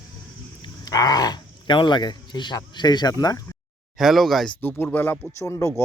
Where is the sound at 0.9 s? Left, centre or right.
Left.